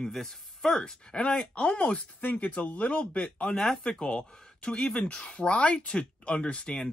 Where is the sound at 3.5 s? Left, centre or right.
Centre.